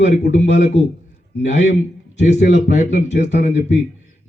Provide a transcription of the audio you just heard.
వారి కుటుంబాలకు న్యాయం చేసేలా ప్రయత్నం చేస్తానని చెప్పి.